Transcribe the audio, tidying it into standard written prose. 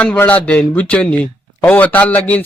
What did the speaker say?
বড়া দেন, বুঝছো নি? ও তার লাগিন।